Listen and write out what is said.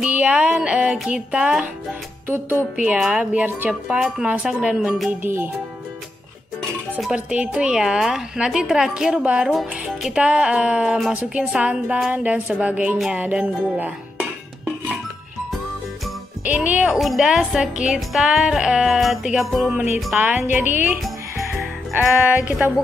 Kemudian kita tutup ya, biar cepat masak dan mendidih. Seperti itu ya. Nanti terakhir baru kita masukin santan dan sebagainya dan gula. Ini udah sekitar 30 menitan. Jadi kita buka.